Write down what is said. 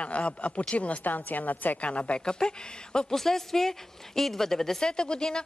почивна станция на ЦК на БКП. Впоследствие идва 90-та година.